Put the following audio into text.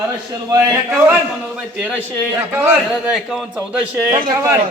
1200 रुपये, 51 रुपये, 1300, 51, 1351, 1400. 51.